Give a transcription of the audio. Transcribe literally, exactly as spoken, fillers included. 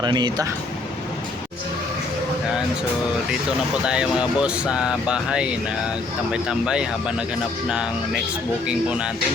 Araneta. Yan, so dito na po tayo mga boss sa bahay, nagtambay-tambay habang naghanap ng next booking po natin.